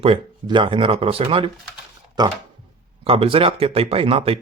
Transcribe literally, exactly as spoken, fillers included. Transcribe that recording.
Для генератора сигналів та кабель зарядки Type-A на Type.